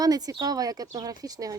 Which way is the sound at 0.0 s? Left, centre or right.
Right.